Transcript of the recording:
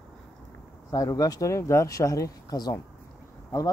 Сайругашт дорем дар шаҳри Қазон.